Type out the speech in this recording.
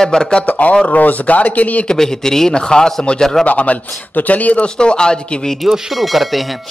बरकत और रोजगार के लिए एक बेहतरीन ख़ास मुजर्रब अमल। तो चलिए दोस्तों, आज की वीडियो शुरू करते हैं।